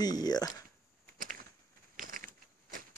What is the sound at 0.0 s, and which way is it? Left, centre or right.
Speech, left.